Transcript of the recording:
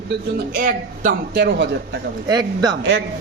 জন্য একদম 13,000 টাকা ভাই। একদম।